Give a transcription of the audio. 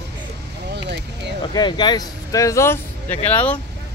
Ok, guys, ustedes dos, ¿de aquel lado?